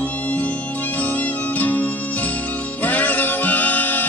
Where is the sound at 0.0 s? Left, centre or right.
Left.